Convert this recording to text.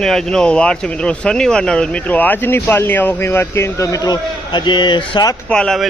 આજનો વાર છે મિત્રો શનિવારના રોજ. મિત્રો, આજની પાલની આવકની વાત કરીએ તો મિત્રો, આજે 7 પાલ આવેલા.